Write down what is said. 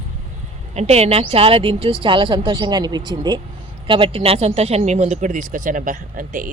అంటే నాకు చాలా దీన్ని చూసి చాలా సంతోషంగా అనిపించింది. కాబట్టి నా సంతోషాన్ని మీ ముందుకు కూడా తీసుకొచ్చానబ్బా, అంతే.